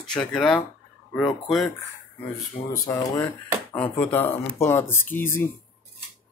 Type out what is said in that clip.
Check it out real quick. Let me just move this out of the way. I'm gonna pull out the skeezy.